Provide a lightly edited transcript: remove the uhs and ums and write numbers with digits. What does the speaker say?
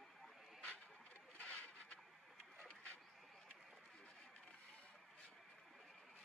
(no speech)